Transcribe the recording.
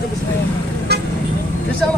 Shisha.